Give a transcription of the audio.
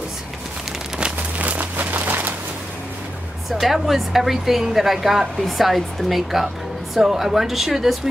So that was everything that I got besides the makeup. So I wanted to share this with